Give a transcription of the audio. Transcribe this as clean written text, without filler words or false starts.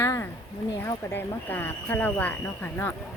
มื้อนี้เฮาก็ได้มากราบคารวะเนาะค่ะเนาะ